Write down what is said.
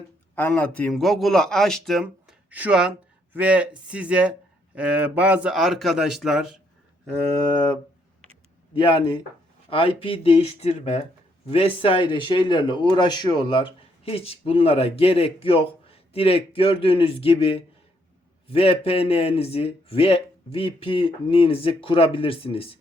Anlatayım. Google'ı açtım şu an ve size bazı arkadaşlar yani IP değiştirme vesaire şeylerle uğraşıyorlar. Hiç bunlara gerek yok. Direkt gördüğünüz gibi VPN'nizi ve VPN'nizi kurabilirsiniz.